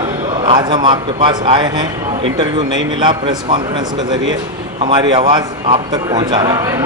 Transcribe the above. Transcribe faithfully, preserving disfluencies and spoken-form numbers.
आज हम आपके पास आए हैं, इंटरव्यू नहीं मिला, प्रेस कॉन्फ्रेंस के ज़रिए हमारी आवाज़ आप तक पहुंचा रहे हैं।